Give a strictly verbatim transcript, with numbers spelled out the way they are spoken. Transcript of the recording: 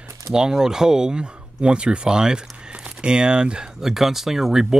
Long Road Home one through five, and The Gunslinger Reborn.